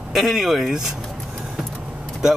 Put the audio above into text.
Anyways, that